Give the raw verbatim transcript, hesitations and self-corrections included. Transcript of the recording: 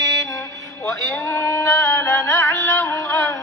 وإنا لنعلم.